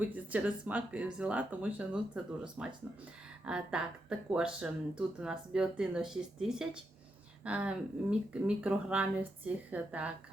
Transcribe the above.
Через смак взяла, тому що, ну, це дуже смачно. Так, також тут у нас біотину 6000 мікрограмів цих, так.